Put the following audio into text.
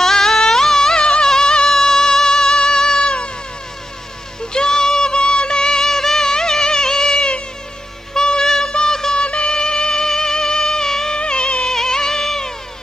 যৌবনের ফুল বাগানে।